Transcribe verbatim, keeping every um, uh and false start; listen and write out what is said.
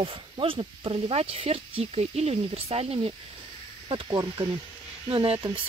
Можно проливать фертикой или универсальными подкормками. Ну а на этом все.